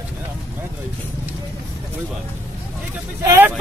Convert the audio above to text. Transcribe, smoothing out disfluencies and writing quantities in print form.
कोई बात।